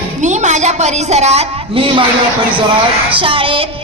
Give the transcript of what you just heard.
मी माझ्या परिसरात, मी माझ्या परिसरात, शाळेत.